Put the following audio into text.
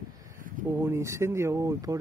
Hubo un incendio, uy, pobre.